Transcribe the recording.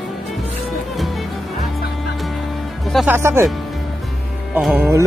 Bisa sak-sak e. Oh.